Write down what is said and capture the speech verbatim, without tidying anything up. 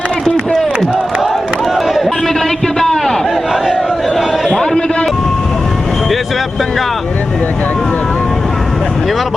కార్మికుల ఐక్యత, కార్మికుల దేశవ్యాప్తంగా ఇవాళ.